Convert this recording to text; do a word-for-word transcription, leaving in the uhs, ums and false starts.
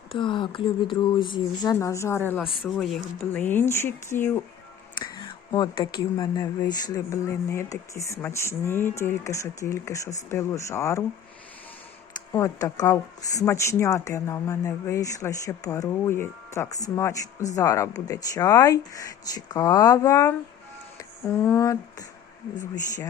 Так, любі друзі, вже нажарила своїх блинчиків. От такі в мене вийшли блини, такі смачні, тільки що, тільки що з пилу жару. От така смачнятина в мене вийшла, ще парує. Так смачно. Зараз буде чай чи кава. От, згущена.